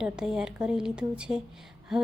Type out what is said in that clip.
તૈયાર કરી લીધું છે. હવે.